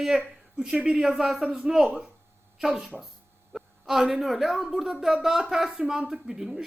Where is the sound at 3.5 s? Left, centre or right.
Centre.